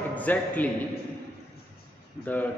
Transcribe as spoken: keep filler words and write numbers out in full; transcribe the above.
Exactly the.